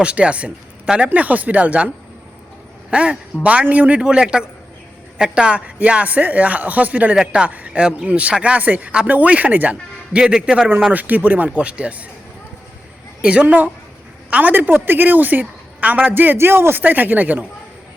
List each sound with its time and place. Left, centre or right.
0.0 s a man's voice: right
2.9 s a man's voice: right
4.0 s a man's voice: centre
7.8 s a man's voice: centre
10.2 s a man's voice: centre
10.9 s a woman's voice: right
13.2 s a woman's voice: right